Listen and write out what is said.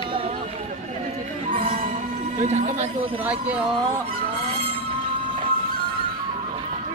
저희 잠깐만 또 들어갈게요.